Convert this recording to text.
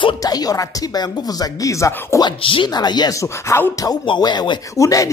Futa hiyo ratiba ya nguvu za giza kwa jina la Yesu. Hautaumwa wewe.